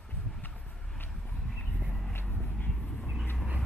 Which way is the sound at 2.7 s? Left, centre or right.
Centre.